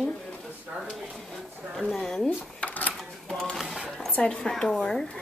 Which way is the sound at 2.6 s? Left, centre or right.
Left.